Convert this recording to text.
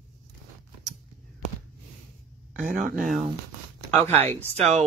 I don't know. Okay, so